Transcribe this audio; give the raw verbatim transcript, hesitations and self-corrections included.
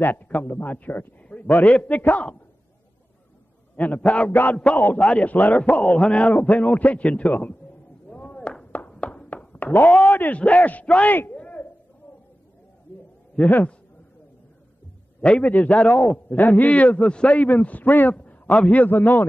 That to come to my church. But if they come, and the power of God falls, I just let her fall, honey. I don't pay no attention to them. Lord is their strength. Yes. David, is that all? Is that And He is the saving strength of His anointed.